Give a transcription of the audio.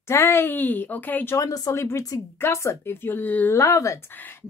Day. Okay, join the celebrity gossip if you love it.